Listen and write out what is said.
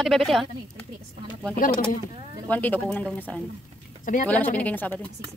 Ate Bebe, ah. 1K. 1K daw, puhunan daw niya sa ano. Sabi niya, Wala na siya binigay na Sabado.